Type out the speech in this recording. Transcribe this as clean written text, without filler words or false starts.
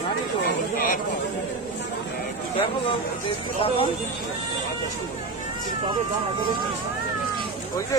দেখো।